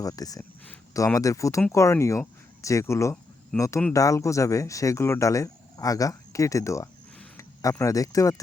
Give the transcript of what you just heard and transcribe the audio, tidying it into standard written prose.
পারতেছেন। তো আমাদের প্রথম করণীয়, যেগুলো নতুন ডাল গজাবে সেগুলো ডালের আগা কেটে দেওয়া। আপনারা দেখতে পাচ্ছেন।